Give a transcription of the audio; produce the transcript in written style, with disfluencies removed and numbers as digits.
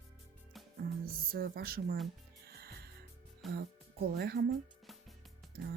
з вашими колегами.